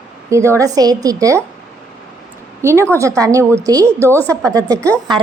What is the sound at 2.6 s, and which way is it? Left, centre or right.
A woman's voice, centre.